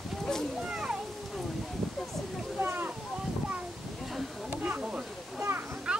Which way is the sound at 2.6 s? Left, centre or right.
Right.